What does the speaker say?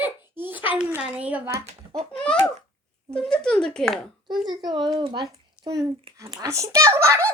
이 삶은 안에 이거 맛, 쫀득쫀득해요. 쫀득쫀득 맛, 좀, 아, 맛있다고.